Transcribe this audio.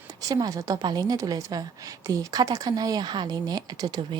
ရှင်းမှာဆိုတော့ဘာလေးနဲ့တူလဲဆိုရင်ဒီခတခဏရဲ့ဟာလေးနဲ့အတူတူပဲ။